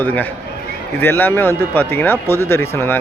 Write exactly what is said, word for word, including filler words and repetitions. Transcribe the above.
போதுங்க. இது எல்லாமே வந்து பார்த்திங்கன்னா பொது தரிசனம் தான்.